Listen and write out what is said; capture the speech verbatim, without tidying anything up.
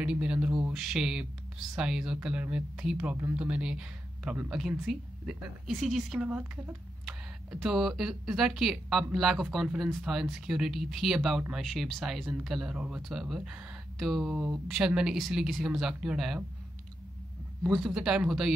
मेरे अंदर वो शेप, साइज़ और कलर में थी प्रॉब्लम, तो मैंने प्रॉब्लम अगेन सी इसी चीज़ की मैं बात कर रहा था। तो is that कि अब lack of confidence था, इनसिक्योरिटी थी about my shape, size and colour और व्हाटसोएवर, तो शायद मैंने इसलिए किसी का मजाक नहीं उड़ाया। Most of the time होता ही।